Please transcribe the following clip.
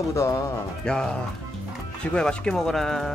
보다. 야, 지구야 맛있게 먹어라.